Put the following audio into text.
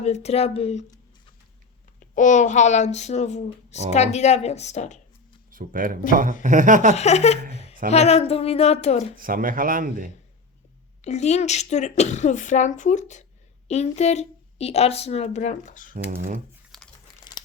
Trouble. O, Haaland znowu. Scandinavian Star. Super. Haaland Dominator. Same Haalandy. Lynch, który Frankfurt, Inter i Arsenal bramkarz.